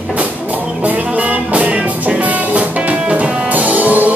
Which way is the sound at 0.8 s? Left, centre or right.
Right.